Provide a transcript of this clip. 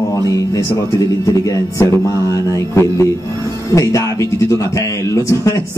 Nei salotti dell'intelligenza romana, in quelli, nei Davidi di Donatello, insomma.